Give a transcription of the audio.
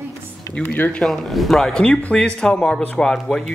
Thanks. You're killing it. Right, can you please tell Marble Squad what you